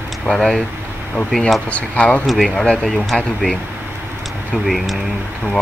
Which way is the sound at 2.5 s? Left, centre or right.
Centre.